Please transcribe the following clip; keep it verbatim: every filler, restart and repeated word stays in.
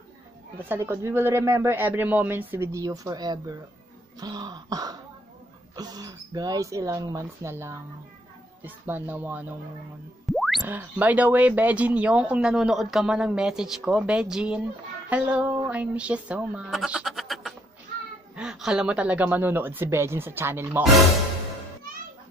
Sa likod, we will remember every moments with you forever. Guys, ilang months na lang. This man na one on one. By the way, Bejin Yong, kung nanonood ka man ng message ko, Bejin, hello, I miss you so much. Akala mo talaga manonood si Bejin sa channel mo.